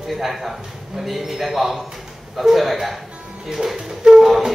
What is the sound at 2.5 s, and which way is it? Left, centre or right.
Speech, centre.